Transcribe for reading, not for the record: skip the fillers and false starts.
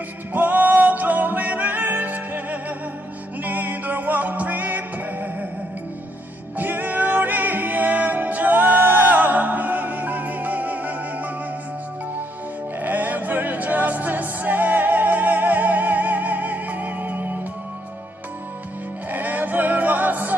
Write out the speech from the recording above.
But a little scared, neither one prepared. Beauty and the Beast, ever just the same, ever.